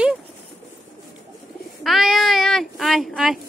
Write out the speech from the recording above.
আয় আয় আয় আয় আয়।